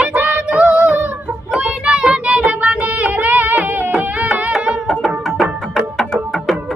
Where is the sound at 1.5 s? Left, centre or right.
Centre.